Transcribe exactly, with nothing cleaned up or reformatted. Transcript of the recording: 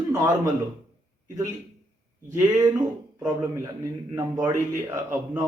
Normal, ಇದರಲ್ಲಿ ಏನು problem ಇಲ್ಲ. ನಿನ್ ನಮ್ಮ ಬಾಡಿಲಿ ಅಬ್ನಾ.